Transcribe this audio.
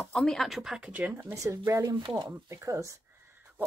On the actual packaging, and this is really important because what